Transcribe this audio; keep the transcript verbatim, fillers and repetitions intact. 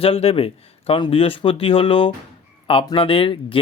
Result দেবে, কারণ বৃহস্পতি হলো আপনাদের।